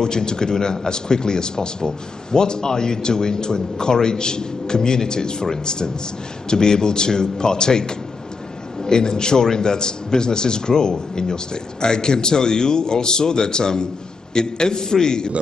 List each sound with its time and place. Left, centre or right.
0.0 s a man's voice: left